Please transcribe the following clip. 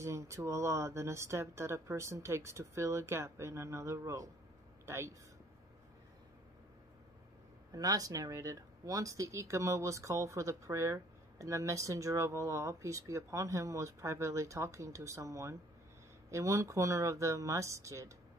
To Allah than a step that a person takes to fill a gap in another row. Daif. Anas narrated, once the Iqamah was called for the prayer, and the Messenger of Allah, peace be upon him, was privately talking to someone in one corner of the masjid.